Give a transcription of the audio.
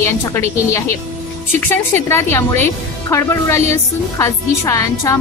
यांच्याकडे केली आहे. शिक्षण क्षेत्रात यामुळे खळबळ उडाली असून खासगी शाळांच्या